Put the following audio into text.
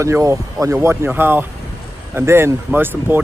On your what and your how, and then most importantly,